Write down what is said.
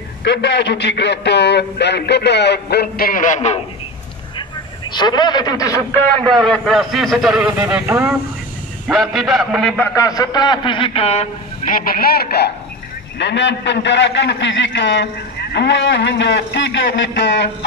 Kedai cuci kereta dan kedai gunting rambut. Semua aktiviti sukan dan rekreasi secara individu yang tidak melibatkan sentuhan fizikal dibenarkan dengan penjarakan fizikal 2 hingga 3 meter.